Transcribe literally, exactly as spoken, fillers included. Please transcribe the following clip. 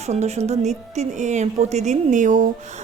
সুন্দর সুন্দর নিত্য প্রতিদিন নিউ।